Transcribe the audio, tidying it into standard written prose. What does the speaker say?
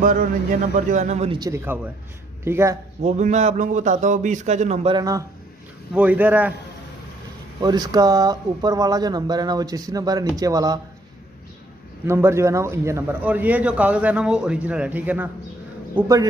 और engine number जो है ना वो नीचे लिखा हुआ है, ठीक है। वो भी मैं आप लोगों को बताता हूँ। अभी इसका जो नंबर है ना वो इधर है, और इसका ऊपर वाला जो नंबर है ना वो चेसी नंबर है, नीचे वाला नंबर जो है ना वो इंजन नंबर। और ये जो कागज़ है ना वो ओरिजिनल है, ठीक है ना। ऊपर।